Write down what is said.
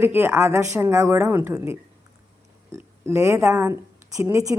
ఆదర్శంగా కూడా ఉంటుంది. లేదా చిన్ని చిన్న.